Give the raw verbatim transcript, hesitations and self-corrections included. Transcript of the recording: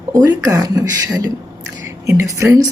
ഒരു കാരണവശാലും എന്റെ ഫ്രണ്ട്സ്.